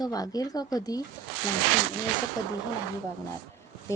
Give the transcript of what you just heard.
वागेल का कधी? नाही, मी असं कधीही नाही वागणार.